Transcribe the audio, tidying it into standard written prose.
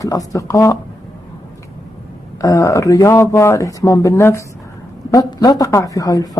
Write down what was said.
الأصدقاء، الرياضة، الاهتمام بالنفس. لا تقع في هاي الفخ.